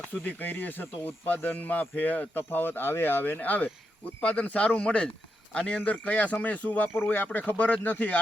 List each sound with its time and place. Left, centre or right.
0.1 s speech: left